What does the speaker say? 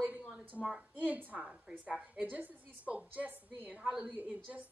Waiting on it tomorrow in time, praise God. And just as he spoke just then, hallelujah, in just